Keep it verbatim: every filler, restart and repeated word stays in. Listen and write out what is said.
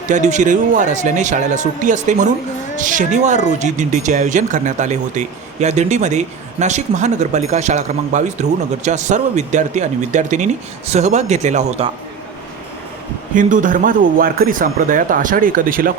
त्या दिवशी रविवार असल्याने शाळेला सुट्टी असते, म्हणून शनिवार रोजी दिंडीचे आयोजन करण्यात आले होते. या दिंडीमध्ये नाशिक महानगरपालिका शाळा क्रमांक बावीस ध्रुवनगरच्या सर्व विद्यार्थी आणि विद्यार्थिनींनी सहभाग घेतलेला होता. हिंदू धर्मात व वारकरी संप्रदायात आषाढी एकादशीला.